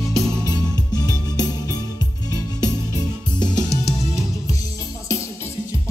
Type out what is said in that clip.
De onde eu venho, não faz queixa de se tipo.